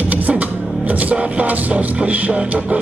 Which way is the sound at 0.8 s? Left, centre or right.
Right.